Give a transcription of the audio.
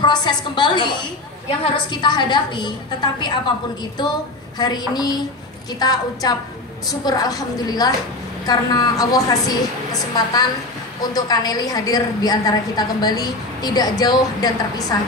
Proses kembali yang harus kita hadapi, tetapi apapun itu, hari ini kita ucap syukur alhamdulillah karena Allah kasih kesempatan untuk Kaneli hadir di antara kita kembali, tidak jauh dan terpisah.